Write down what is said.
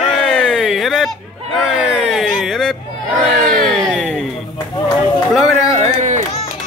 Hooray! Hip hip! Hooray! Hip hip! Hooray! Blow it out! Hey.